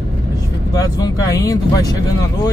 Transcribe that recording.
As dificuldades vão caindo, vai chegando a noite.